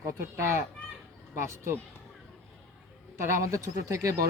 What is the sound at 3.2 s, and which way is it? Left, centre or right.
Speech, right.